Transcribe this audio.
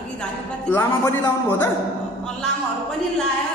लामा पनि लाउनु भयो त? लामाहरू पनि लायो।